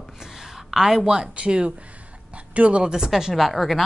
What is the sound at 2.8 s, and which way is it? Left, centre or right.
Speech, centre.